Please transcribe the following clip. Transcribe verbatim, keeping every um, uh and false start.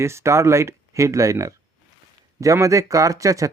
Starlight हेडलायनर, ज्यामध्ये कारच्या छत.